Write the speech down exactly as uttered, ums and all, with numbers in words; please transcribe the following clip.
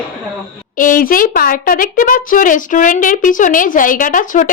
এই যে পার্কটা দেখতে পাচ্ছ রেস্টুরেন্টের পিছনে, জায়গাটা ছোট।